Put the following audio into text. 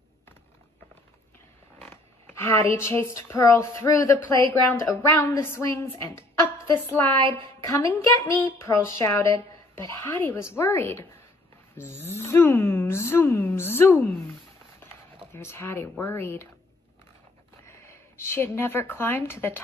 Hattie chased Pearl through the playground, around the swings, and up the slide. "Come and get me," Pearl shouted. But Hattie was worried. Zoom, zoom, zoom. There's Hattie worried. She had never climbed to the